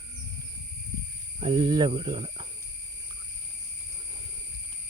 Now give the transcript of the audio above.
നല്ല വീടുകൾ.